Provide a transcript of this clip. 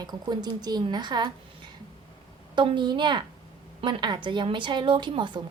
ของคุณจริง ๆนะคะ ตรงนี้เนี่ย มันอาจจะยังไม่ใช่โลกที่เหมาะสม